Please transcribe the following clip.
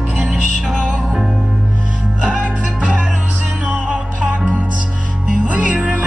Can show like the petals in our pockets. May we